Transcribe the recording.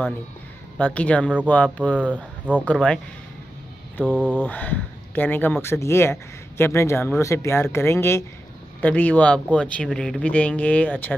नहीं, बाकी जानवरों को आप वॉक करवाएं। तो कहने का मकसद ये है कि अपने जानवरों से प्यार करेंगे तभी वो आपको अच्छी ब्रीड भी देंगे, अच्छा।